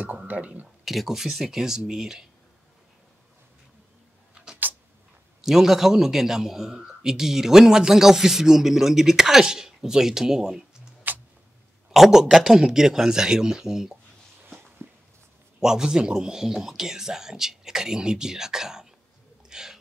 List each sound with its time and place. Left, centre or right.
0.3 s speech: right
0.8 s a man's voice: centre
5.4 s a man's voice: centre
11.1 s a sound: right
11.9 s a man's voice: centre
15.6 s a man's voice: centre
19.5 s a sound: centre